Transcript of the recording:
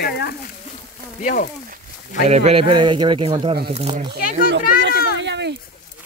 Viejo. Espere, espere, espere, hay que ver qué encontraron. ¿Qué encontraron? ¿Qué encontraron?